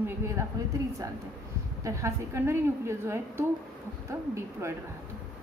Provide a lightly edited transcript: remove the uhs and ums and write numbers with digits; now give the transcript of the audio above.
वेगवेगळे दाखवले तरी चालते. तर हा सेकंडरी न्यूक्लियस जो आहे तो फक्त डिप्लॉइड राहतो.